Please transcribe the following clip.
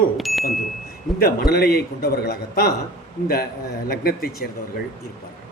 தந்துடும். இந்த மனநிலையை கொண்டவர்களாகத்தான் இந்த லக்னத்தைச் சேர்ந்தவர்கள் இருப்பார்கள்.